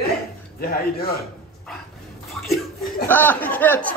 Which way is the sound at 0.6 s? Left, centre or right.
Left.